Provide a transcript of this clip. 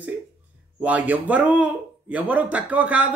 ఎవ్వరూ తక్కువ కాదు.